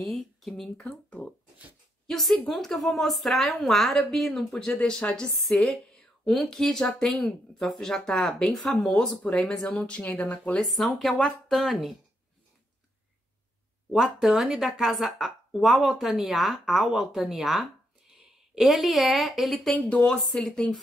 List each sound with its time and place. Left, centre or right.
0.1 s speech: centre
0.7 s speech: centre
2.0 s speech: centre
4.7 s speech: centre
10.6 s speech: centre
13.9 s speech: centre